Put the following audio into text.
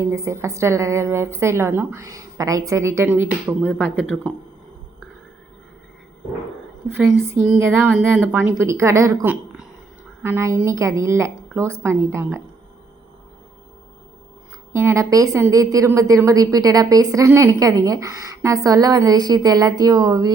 இந்த side first left சைடில் வந்தோம். இப்போ right side return வீட்டுக்கு போகும்போது பார்த்துட்ருக்கோம். ஃப்ரெண்ட்ஸ், இங்கே தான் வந்து அந்த பானிபூரி கடை இருக்கும். ஆனால் இன்றைக்கி அது இல்லை, க்ளோஸ் பண்ணிட்டாங்க. என்னடா பேசுனதே திரும்ப திரும்ப ரிப்பீட்டடாக பேசுகிறேன்னு நினைக்காதீங்க. நான் சொல்ல வந்த விஷயத்தை எல்லாத்தையும்.